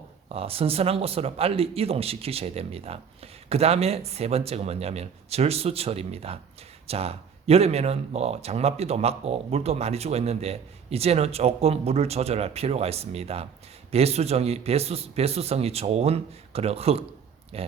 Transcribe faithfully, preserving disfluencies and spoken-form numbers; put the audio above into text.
어, 선선한 곳으로 빨리 이동시키셔야 됩니다. 그 다음에 세 번째가 뭐냐면 절수처리입니다. 자, 여름에는 뭐 장맛비도 맞고 물도 많이 주고 있는데 이제는 조금 물을 조절할 필요가 있습니다. 배수정이, 배수, 배수성이 좋은 그런 흙, 예,